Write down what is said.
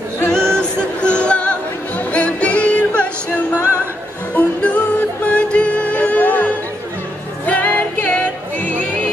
Sırılsıklam ve bir başıma unutmadım, terk ettim.